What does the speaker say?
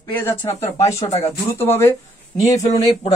পেয়ে যাচ্ছেন আপনারা 2200 টাকা। দ্রুতভাবে নিয়ে ফেলুন এই প্রোডাক্ট।